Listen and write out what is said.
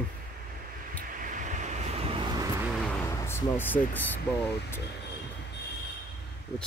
Smell 6 about which.